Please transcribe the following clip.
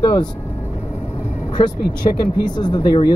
Those crispy chicken pieces that they were using.